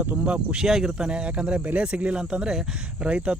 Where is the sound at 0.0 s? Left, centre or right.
Right.